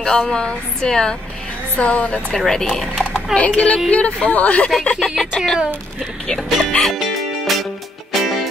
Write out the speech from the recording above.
Almost, yeah. So let's get ready. And you look beautiful. Thank you, you too. Thank you.